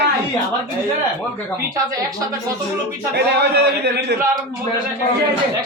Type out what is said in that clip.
আবার কি? পিঠা যে একসাথে কতগুলো পিঠা চুলার মধ্যে দেখেন।